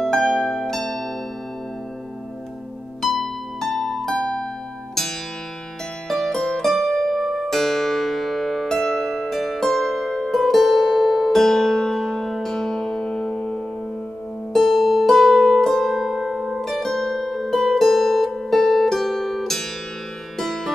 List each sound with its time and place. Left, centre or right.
0.0 s harp: centre
3.0 s harp: centre
4.2 s harp: centre
6.0 s music: centre
14.5 s harp: centre
20.3 s music: centre